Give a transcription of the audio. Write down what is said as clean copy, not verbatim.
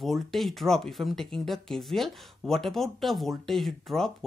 Voltage drop, if I'm taking the KVL, what about the voltage drop?